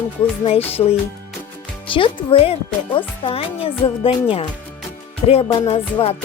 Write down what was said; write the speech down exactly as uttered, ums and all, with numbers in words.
Знайшли. Четверте, останнє завдання. Треба назвати.